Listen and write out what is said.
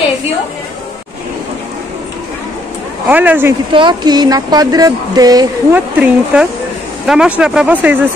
Viu? Olha, gente, tô aqui na quadra D, rua 30, pra mostrar pra vocês.